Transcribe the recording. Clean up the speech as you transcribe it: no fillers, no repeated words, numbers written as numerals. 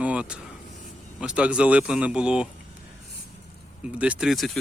От. Ось так залеплене було десь 30.